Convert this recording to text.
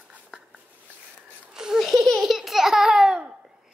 Please.